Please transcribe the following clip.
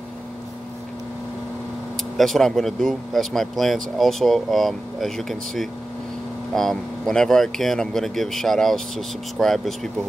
That's what I'm gonna do. That's my plans. Also, as you can see, whenever I can, I'm gonna give shout outs to subscribers, people